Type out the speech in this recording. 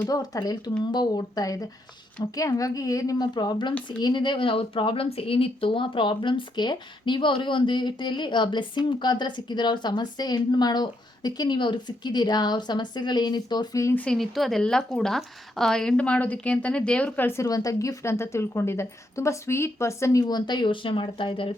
ಅವ್ರ ತಲೆಯಲ್ಲಿ ತುಂಬ ಓಡ್ತಾ ಇದೆ. ಓಕೆ, ಹಾಗಾಗಿ ನಿಮ್ಮ ಪ್ರಾಬ್ಲಮ್ಸ್ ಏನಿದೆ, ಅವ್ರ ಪ್ರಾಬ್ಲಮ್ಸ್ ಏನಿತ್ತು, ಆ ಪ್ರಾಬ್ಲಮ್ಸ್ಗೆ ನೀವು ಅವ್ರಿಗೆ ಒಂದು ರೀತಿಯಲ್ಲಿ ಬ್ಲೆಸ್ಸಿಂಗ್ ಮುಖಾಂತರ ಸಿಕ್ಕಿದ್ದೀರಾ. ಅವ್ರ ಸಮಸ್ಯೆ ಎಂಡ್ ಮಾಡೋದಕ್ಕೆ ನೀವು ಅವ್ರಿಗೆ ಸಿಕ್ಕಿದ್ದೀರಾ. ಅವ್ರ ಸಮಸ್ಯೆಗಳೇನಿತ್ತು, ಅವ್ರ ಫೀಲಿಂಗ್ಸ್ ಏನಿತ್ತು, ಅದೆಲ್ಲ ಕೂಡ ಎಂಡ್ ಮಾಡೋದಕ್ಕೆ ಅಂತಲೇ ದೇವ್ರು ಕಳಿಸಿರುವಂಥ ಗಿಫ್ಟ್ ಅಂತ ತಿಳ್ಕೊಂಡಿದ್ದಾರೆ. ತುಂಬ ಸ್ವೀಟ್ ಪರ್ಸನ್ ನೀವು ಅಂತ ಯೋಚನೆ ಮಾಡ್ತಾ ಇದ್ದಾರೆ.